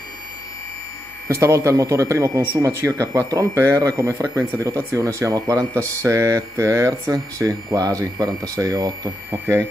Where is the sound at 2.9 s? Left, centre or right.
Right.